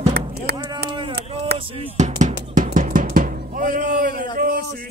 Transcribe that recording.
Weiter, Großi. Weiter, Großi.